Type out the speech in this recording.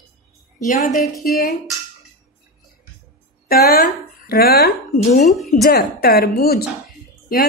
यह देखिए त र बु ज तरबूज। यह।